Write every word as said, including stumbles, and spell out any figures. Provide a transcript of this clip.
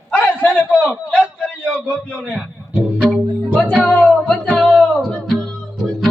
અરે સૈનિકો, કેદ કરી લ્યો ગોપીઓને. બચાવો, બચાવો.